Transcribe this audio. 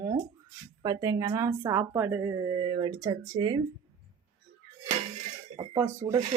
பார்த்தீங்கன்னா சாப்பாடு வடிச்சாச்சு. அப்பா சுட.